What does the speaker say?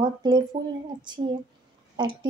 बहुत प्लेफुल है, अच्छी है, एक्टिव।